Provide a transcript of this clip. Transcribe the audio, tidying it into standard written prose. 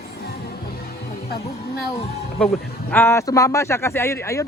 Magpabugnaw. Sumama siya kasi ayaw.